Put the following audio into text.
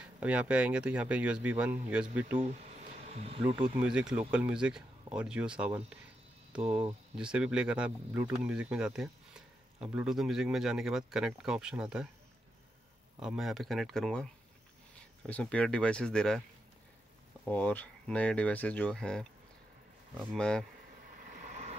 अब यहाँ पे आएंगे तो यहाँ पे USB 1, USB 2, Bluetooth music, local music और जियो सावन। तो जिससे भी प्ले करना है ब्लूटूथ म्यूज़िक में जाते हैं। अब ब्लूटूथ म्यूज़िक में जाने के बाद कनेक्ट का ऑप्शन आता है। अब मैं यहाँ पे कनेक्ट करूँगा। अब इसमें पेयर डिवाइसेस दे रहा है और नए डिवाइसेस जो हैं। अब मैं